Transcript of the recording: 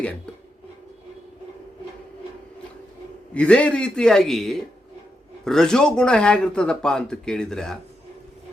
8. ಇದೇ ರೀತಿಯಾಗಿ ರಜೋಗುಣ ಹೇಗಿರ್ತದಪ್ಪ ಅಂತ ಕೇಳಿದ್ರೆ.